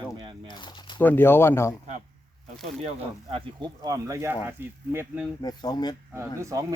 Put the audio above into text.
แม่นแม่น ต้นเดียววันเถาะ ครับ ทั้งต้นเดียวก็อาจสิขุดอ้อมระยะอาจสิเมตรหนึ่ง เมตร 2 เมตร หรือ 2 เมตร